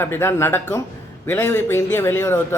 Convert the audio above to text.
அப்படி தான் நடக்கும். விளைவு இப்போ இந்திய வெளியுறவுத்துறை.